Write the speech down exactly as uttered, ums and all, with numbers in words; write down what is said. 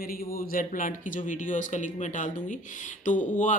मेरी वो jade plant की जो वीडियो है उसका लिंक मैं डाल दूँगी, तो वो।